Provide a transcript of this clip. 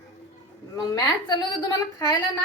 मग मॅच चालू होतं, तुम्हाला खायला ना.